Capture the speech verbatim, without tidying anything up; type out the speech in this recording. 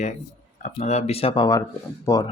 আপনারা ভিসা পাওয়ার পর।